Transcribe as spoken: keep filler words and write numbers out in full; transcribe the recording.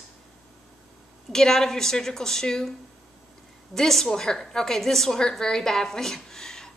Get out of your surgical shoe. This will hurt. Okay, this will hurt very badly.